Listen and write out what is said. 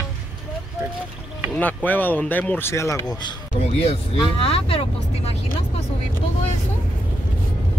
Una cueva donde hay murciélagos. Como guías, sí. Ajá, pero pues te imaginas para subir todo eso.